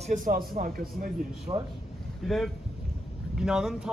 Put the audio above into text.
Basket sahasının arkasında giriş var. Bir de binanın tam